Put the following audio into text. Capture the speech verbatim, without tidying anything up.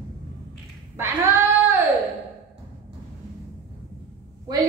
Bạn ơi! Quỳnh.